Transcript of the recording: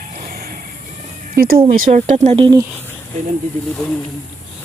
Dito, may shortcut na din eh. Kailan di-deliver yung